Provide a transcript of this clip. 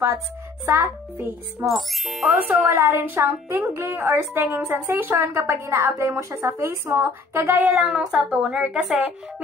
Spots sa face mo. Also, wala rin siyang tingling or stinging sensation kapag ina-apply mo siya sa face mo, kagaya lang nung sa toner kasi.